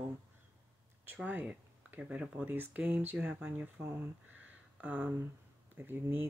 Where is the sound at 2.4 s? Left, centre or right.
Right.